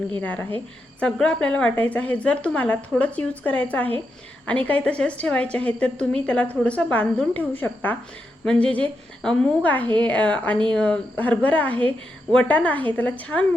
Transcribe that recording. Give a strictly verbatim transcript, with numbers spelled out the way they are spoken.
घेणार आहे. सगळं आपल्याला वाटायचं आहे. जर तुम्हाला थोडंच यूज करायचं आहे आणि काही तसेच ठेवायचे आहे तर तुम्ही त्याला थोडंसं बांधून ठेवू शकता. म्हणजे जे मूग आहे आणि हरभरा आहे, वटाणा आहे, त्याला छान.